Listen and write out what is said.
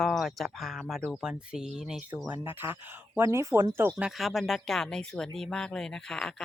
ก็จะพามาดูบอนสีในสวนนะคะ วันนี้ฝนตกนะคะ บรรยากาศในสวนดีมากเลยนะคะอากาศ